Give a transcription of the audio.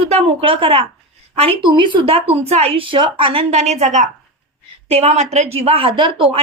सुद्धा मोकळं करा आणि तुम्ही सुद्धा तुमचं आयुष्य आनंदाने जगा. तेव्हा मात्र जीवा हादरतो.